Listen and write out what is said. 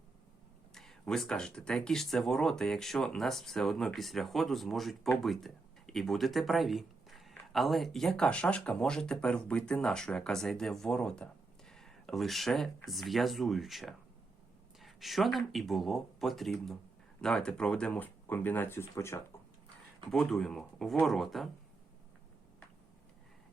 Ви скажете, та які ж це ворота, якщо нас все одно після ходу зможуть побити? І будете праві. Але яка шашка може тепер вбити нашу, яка зайде в ворота? Лише зв'язуюча. Що нам і було потрібно. Давайте проведемо комбінацію спочатку. Будуємо ворота.